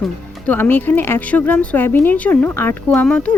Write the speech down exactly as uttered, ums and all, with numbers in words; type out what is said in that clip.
তো আমি এখানে একশো গ্রাম সয়াবিনের জন্য আট কোয়া মতো।